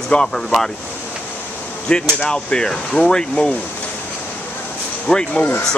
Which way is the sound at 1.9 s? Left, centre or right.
Centre.